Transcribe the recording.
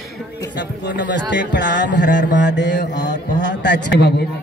सबको नमस्ते, प्रणाम, हर हर महादेव। और बहुत अच्छे बाबू।